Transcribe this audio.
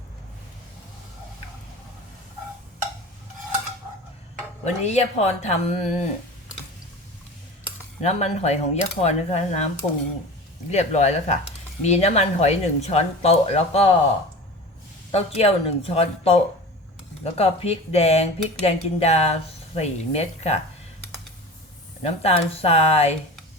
วันนี้ยาพรทำ น้ำมันหอยของยาพรนะคะ น้ำปรุงเรียบร้อยแล้วค่ะ มีน้ำมันหอย1ช้อนโต๊ะ แล้วก็ เต้าเจี้ยว1ช้อนโต๊ะ แล้วก็พริกแดงจินดา4เม็ดค่ะ น้ำตาลทราย